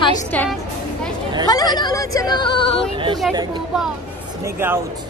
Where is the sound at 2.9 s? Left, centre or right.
Centre.